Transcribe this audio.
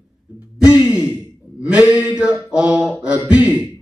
Be made or be.